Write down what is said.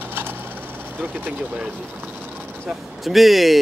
부드럽게 당겨봐야지. 자, 준비.